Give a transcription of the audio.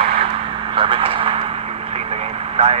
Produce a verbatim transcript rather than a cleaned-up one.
So everything you see in the game.